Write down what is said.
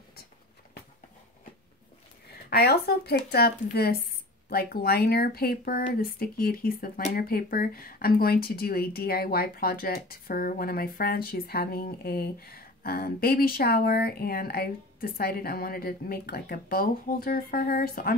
I also picked up this like liner paper, the sticky adhesive liner paper. I'm going to do a DIY project for one of my friends. She's having a baby shower, and I decided I wanted to make like a bow holder for her. So I'm